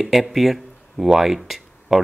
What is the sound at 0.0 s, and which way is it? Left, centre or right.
Speech, centre.